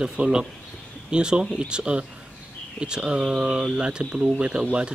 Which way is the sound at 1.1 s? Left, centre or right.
Centre.